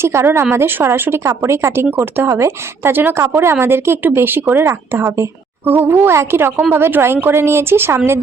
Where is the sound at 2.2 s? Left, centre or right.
Right.